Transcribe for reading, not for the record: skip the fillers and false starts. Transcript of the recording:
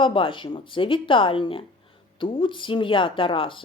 Побачимо, це вітальня. Тут сім'я Тараса.